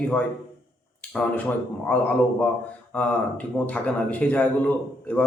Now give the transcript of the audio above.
হয়, অনেক সময় আলো বা ঠিকমতো থাকে না, সেই জায়গাগুলো এবার।